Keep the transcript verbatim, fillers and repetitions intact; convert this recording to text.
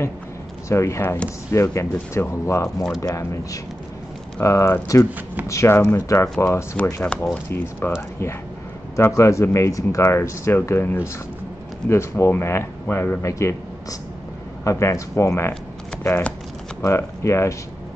So yeah, he still can just deal a lot more damage. Uh, two Shadow Mist Dark Laws, wish I have ultis, but yeah. Dark Law is amazing card, still good in this this format, whenever make it advanced format deck. But yeah,